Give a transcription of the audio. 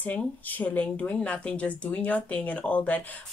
Chilling, doing nothing, just doing your thing and all that.